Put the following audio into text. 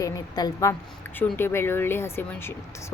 ಏನಿತ್ತಲ್ವ, ಶುಂಠಿ, ಬೆಳ್ಳುಳ್ಳಿ, ಹಸಿಮೆಣ್ಸಿನ.